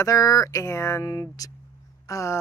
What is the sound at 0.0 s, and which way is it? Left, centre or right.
Speech, left.